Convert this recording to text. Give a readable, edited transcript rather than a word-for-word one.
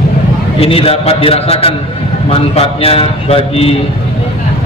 Ini dapat dirasakan manfaatnya bagi.